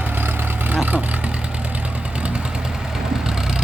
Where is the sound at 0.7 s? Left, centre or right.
Right.